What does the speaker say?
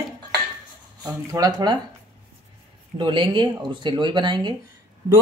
और हम थोड़ा थोड़ा डोलेंगे और उससे लोई बनाएंगे।